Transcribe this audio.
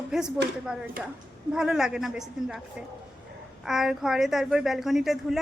অভ্যেস বলতে পারো, এটা ভালো লাগে না বেশি দিন রাখতে। আর ঘরে তারপর ব্যালকনিটা ধুলাম।